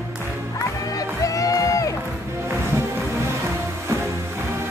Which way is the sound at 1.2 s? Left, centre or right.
Left.